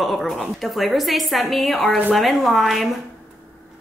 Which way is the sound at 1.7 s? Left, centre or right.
Left.